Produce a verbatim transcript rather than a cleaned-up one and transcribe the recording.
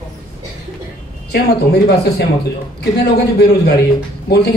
सहमत हो, मेरी बात से सहमत हो जाओ। कितने लोग हैं जो बेरोजगारी है, बोलते हैं।